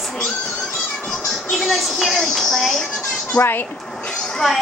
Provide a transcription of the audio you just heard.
Even though she can't really play. Right. But.